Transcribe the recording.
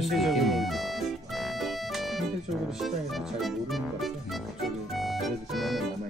수도 있겠네요. 상대적으로 시장에서 잘 모르는 것 같아요. 그쪽에 그래도 그나마 남아.